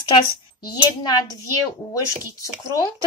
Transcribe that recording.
Czas 1-2 łyżki cukru.